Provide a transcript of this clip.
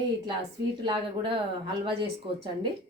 ఇట్లా స్వీట్ లాగా కూడా హల్వా చేసుకోవచ్చండి.